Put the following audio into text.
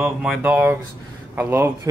Love my dogs. I love